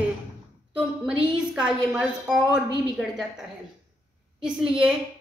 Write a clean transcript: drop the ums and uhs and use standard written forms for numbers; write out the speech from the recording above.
तो मरीज़ का ये मर्ज़ और भी बिगड़ जाता है। इसलिए।